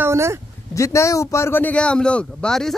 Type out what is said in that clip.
ना जितना ही ऊपर को नहीं गए हम लोग, बारिश।